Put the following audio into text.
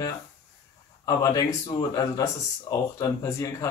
Ja. Aber denkst du, also dass es auch dann passieren kann,